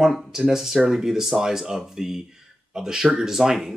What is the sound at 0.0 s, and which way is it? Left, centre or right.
Speech, centre.